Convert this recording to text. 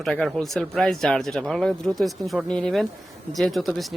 টাকার wholesale price. যার যেটা ভালো লাগে দ্রুত স্ক্রিনশট নিয়ে নেবেন, যে যত পিস।